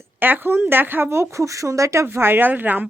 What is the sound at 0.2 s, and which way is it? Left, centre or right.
Speech, right.